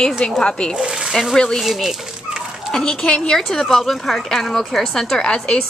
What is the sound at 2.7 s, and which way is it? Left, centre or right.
Speech, centre.